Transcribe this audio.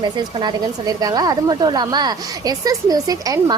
Message பண்ணாதீங்கன்னு சொல்லியிருக்காங்க. அது மட்டும் இல்லாமல் SS music and.